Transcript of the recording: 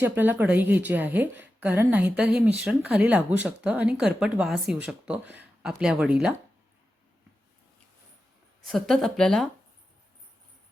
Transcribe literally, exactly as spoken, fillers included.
आपल्याला कढई घ्यायची आहे, कारण नाहीतर हे मिश्रण खाली लागू शकतं आणि करपट वास येऊ शकतो आपल्या वडीला. सतत आपल्याला.